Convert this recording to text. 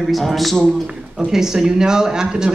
Response? Absolutely. Okay, so you know after the